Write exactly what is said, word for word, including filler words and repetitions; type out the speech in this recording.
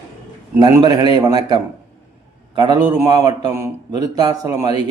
நண்பர்களே வணக்கம். கடலூர் மாவட்டம் விருத்தாசலம் அருகே.